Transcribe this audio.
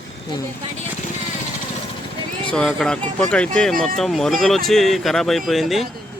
So అక్కడ కుప్పకైతే మొత్తం మొలకలు వచ్చి ఖరాబ్ అయిపోయింది.